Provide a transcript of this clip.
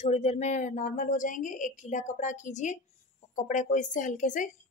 थोड़ी देर में नॉर्मल हो जाएंगे। एक गीला कपड़ा कीजिए और कपड़े को इससे हल्के से।